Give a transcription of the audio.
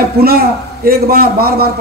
पुनः एक बार बार बार।